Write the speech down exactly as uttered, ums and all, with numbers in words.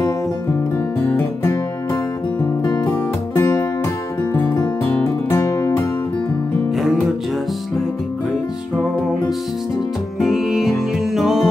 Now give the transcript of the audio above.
And you're just like a great strong sister to me, and you know.